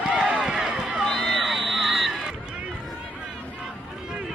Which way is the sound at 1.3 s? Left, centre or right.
Centre.